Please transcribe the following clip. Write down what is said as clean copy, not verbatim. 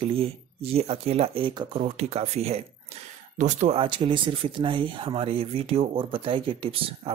लिए ये अकेला एक अखरोट ही काफ़ी है। दोस्तों, आज के लिए सिर्फ इतना ही। हमारे ये वीडियो और बताए गए टिप्स।